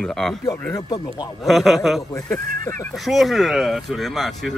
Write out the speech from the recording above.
啊。标准是笨笨话，我也会。说是9年半，其实。